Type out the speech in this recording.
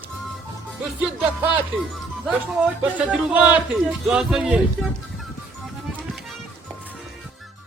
Пустіть до хати! Заходьте, пощедрувати! Благословіть.